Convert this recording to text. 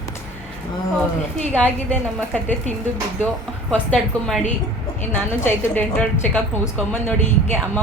ಹೀಗಾಗಿದೆ ನಮ್ಮ ಕತೆ. ತಿಂದು ಬಿದ್ದು ಹೊಸ್ದಡ್ಕು ಮಾಡಿ. ಇನ್ನು ನಾನು ಚೈತು ಡೆಂಟಲ್ ಚೆಕಪ್ ಮುಗಿಸ್ಕೊಂಬಂದು ನೋಡಿ ಹೀಗೆ ಅಮ್ಮ.